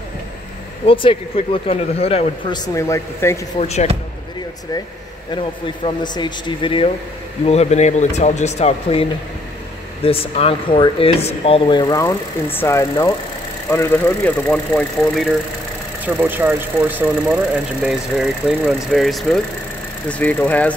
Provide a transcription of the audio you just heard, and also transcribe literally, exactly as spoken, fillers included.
We'll take a quick look under the hood. I would personally like to thank you for checking out the video today, and hopefully from this H D video, you will have been able to tell just how clean this Encore is all the way around, inside and out. Under the hood, we have the one point four liter turbocharged four-cylinder motor. Engine bay is very clean, runs very smooth. This vehicle has